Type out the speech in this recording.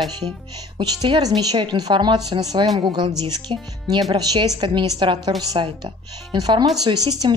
Учителя размещают информацию на своем Google диске, не обращаясь к администратору сайта. Информацию.